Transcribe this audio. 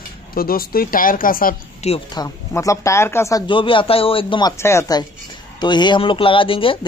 तो दोस्तों ये टायर का साथ ट्यूब था, मतलब टायर का साथ जो भी आता है वो एकदम अच्छा ही आता है। तो ये हम लोग लगा देंगे।